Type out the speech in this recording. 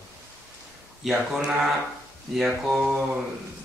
Jako.